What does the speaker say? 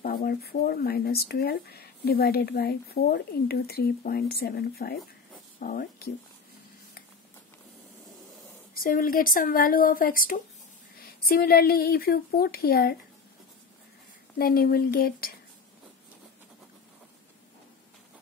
Power 4 minus 12 divided by 4 into 3.75 power cube. So you will get some value of x2. Similarly, if you put here, then you will get